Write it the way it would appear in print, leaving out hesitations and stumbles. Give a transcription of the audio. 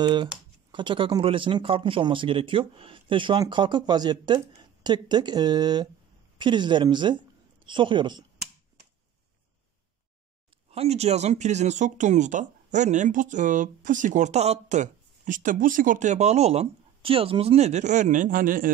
Kaçak akım rölesinin kalkmış olması gerekiyor. Ve şu an kalkık vaziyette tek tek prizlerimizi sokuyoruz. Hangi cihazın prizini soktuğumuzda örneğin bu sigorta attı. İşte bu sigortaya bağlı olan cihazımız nedir? Örneğin hani